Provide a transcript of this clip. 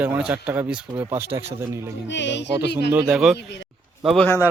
মানে 4 টাকা পিস পড়বে পাঁচটা একসাথে নিলে কিন্তু। দেখো কত সুন্দর, দেখো বাবু এখানে।